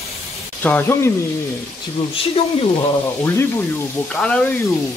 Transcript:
자, 형님이 지금 식용유와 올리브유, 뭐 까나리유.